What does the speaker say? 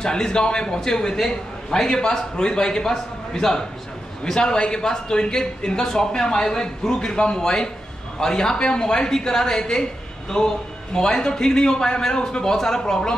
40 गांव में पहुंचे हुए थे भाई के पास, रोहित भाई के पास, विशाल भाई के पास। तो इनका शॉप में हम आए हुए हैं गुरु कृपा मोबाइल, और यहाँ पे हम मोबाइल ठीक करा रहे थे। तो मोबाइल तो ठीक नहीं हो पाया मेरा, उसमें बहुत सारा प्रॉब्लम।